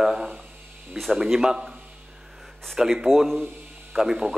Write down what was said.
Bisa menyimak, sekalipun kami program.